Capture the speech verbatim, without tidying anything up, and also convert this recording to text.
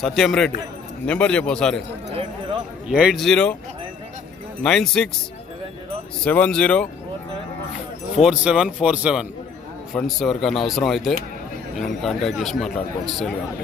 సత్యం Reddy. Number చెప్పు ఒకసారి. Eight zero nine six seven zero four seven four seven. Friends, ఎవరికైనా అవసరం అయితే నేను కాంటాక్ట్ చేసి మాట్లాడుకోవచ్చు. సేల్ కాబట్టి.